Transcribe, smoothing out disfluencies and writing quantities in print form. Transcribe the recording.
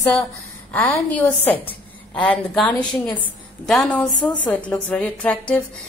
And you are set. And the garnishing is done also, so it looks very attractive.